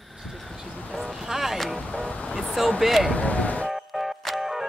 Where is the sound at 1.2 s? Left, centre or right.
Centre.